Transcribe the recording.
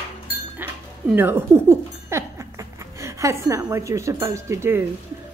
No, that's not what you're supposed to do.